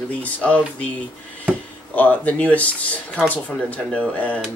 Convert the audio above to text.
Release of the newest console from Nintendo, and